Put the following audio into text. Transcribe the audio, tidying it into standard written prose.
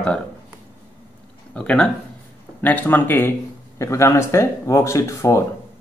ఓకేనా? నెక్స్ట్ మనకి ఇక్కడ గమనిస్తే వర్క్షీట్ 4.